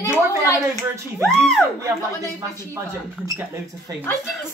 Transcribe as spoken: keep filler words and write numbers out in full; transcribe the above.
You're a bit of an overachiever. You think we have like this massive budget and can get loads of things. I didn't.